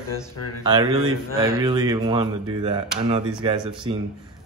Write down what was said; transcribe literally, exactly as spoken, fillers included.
I really, I really want to do that. I know these guys have seen.